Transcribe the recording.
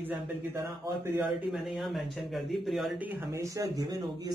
Example की तरह, और प्रायोरिटी मैंने यहाँ मेंशन कर दी। प्रायोरिटी हमेशा गिवन होगी।